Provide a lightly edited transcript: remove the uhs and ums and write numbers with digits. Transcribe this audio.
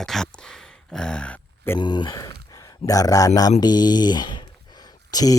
นะครับ เป็น ดาราน้ำดี ที่